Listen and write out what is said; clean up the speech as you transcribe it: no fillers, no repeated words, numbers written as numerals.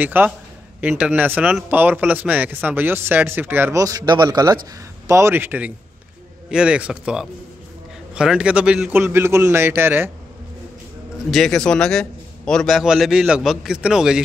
लिखा international power plus में है किसान भैया, side shift gearbox, double clutch, power steering, ये देख सकते हो आप। फ्रंट के तो बिल्कुल बिल्कुल नए टायर है जेके सोना के, और बैक वाले भी लगभग कितने हो गए जी?